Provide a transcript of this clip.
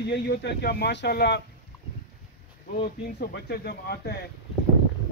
यही होता है कि अब माशाल्लाह 200-300 बच्चा जब आता है।